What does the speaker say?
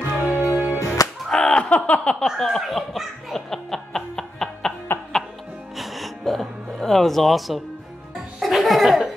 That was awesome.